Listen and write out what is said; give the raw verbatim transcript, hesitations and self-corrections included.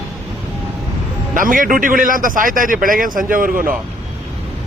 ನಮಗೆ ಡ್ಯೂಟಿಗಳಿಲ್ಲ ಅಂತ ಸಾಯ್ತಾ ಇದೀವಿ ಬೆಳಗ್ಗೆ ಸಂಜೆವರೆಗೂ.